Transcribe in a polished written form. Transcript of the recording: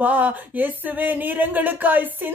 இயேசுவே, நீர் எங்களுக்காய்.